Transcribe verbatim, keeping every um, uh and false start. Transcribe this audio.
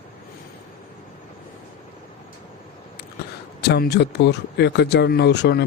જામજોધપુર એક હજાર નવસો ને.